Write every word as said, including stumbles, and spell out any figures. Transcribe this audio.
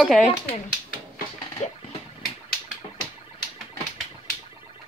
Okay. Happening. Yep.